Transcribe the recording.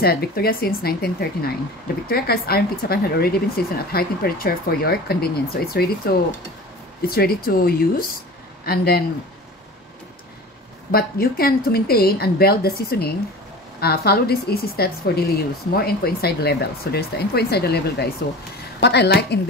Said Victoria since 1939. The Victoria cast iron pizza pan had already been seasoned at high temperature for your convenience. So it's ready to use. And then, but you can, to maintain and build the seasoning, follow these easy steps for daily use. More info inside the label. So there's the info inside the label, guys. So what I like in